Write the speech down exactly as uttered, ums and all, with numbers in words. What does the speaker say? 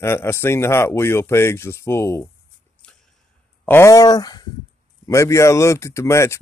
I, I seen the Hot Wheel pegs was full. Or maybe I looked at the match.